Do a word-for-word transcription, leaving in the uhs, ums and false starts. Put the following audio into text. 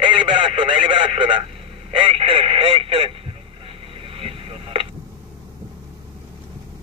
Eliberați frâna, eliberați frâna. Excelent, excelent.